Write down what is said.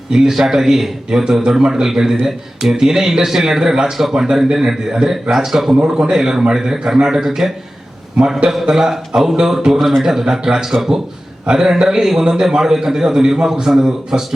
ಇಲ್ಲಿ ಸ್ಟಾರ್ಟ್ ಆಗಿ ಇವತ್ತು ದೊಡ್ಡ ಮಟ್ಟದಲ್ಲಿ ಬೆಳೆದಿದೆ. ಇವತ್ತು ಏನೇ ಇಂಡಸ್ಟ್ರಿಯಲ್ಲಿ ನಡೆದ್ರೆ ರಾಜ್ ಕಪ್ ಅಂಡರಿಂದ ನಡೆದಿದೆ. ಅಂದ್ರೆ ರಾಜ್ ಕಪ್ ನೋಡ್ಕೊಂಡೇ ಎಲ್ಲರೂ ಮಾಡಿದ್ದಾರೆ. ಕರ್ನಾಟಕಕ್ಕೆ ಮೊಟ್ಟ ಮೊದಲ ಔಟ್ಡೋರ್ ಟೂರ್ನಮೆಂಟ್ ಅದು ಡಾಕ್ಟರ್ ರಾಜ್ ಕಪ್. ಅದರ ಅಂಡರಲ್ಲಿ ಒಂದೊಂದೇ ಮಾಡ್ಬೇಕಂತಿದೆ. ಅದು ನಿರ್ಮಾಪಕ ಸಂಘದ ಫಸ್ಟ್.